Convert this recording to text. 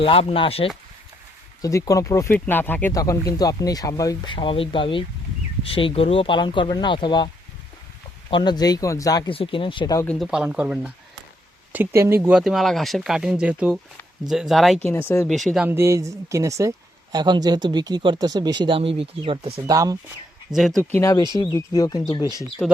লাভ না আসে, যদি কোনো প্রফিট না থাকে, তখন কিন্তু আপনি স্বাভাবিকভাবেই সেই গরুও পালন করবেন না, অথবা অন্য যা কিছু কিনেন সেটাও কিন্তু পালন করবেন না। ঠিক তেমনি গুয়াতেমালা ঘাসের কাটিং যেহেতু যারাই কিনেছে বেশি দাম দিয়েই কিনেছে, এখন যেহেতু বিক্রি করতেছে বেশি দামই বিক্রি করতেছে, দাম যেহেতু কিনা বেশি বিক্রিও কিন্তু বেশি। তো।